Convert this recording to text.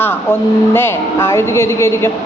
1. എഴുതിക്കോ എഴുതിക്കോ എഴുതിക്കോ.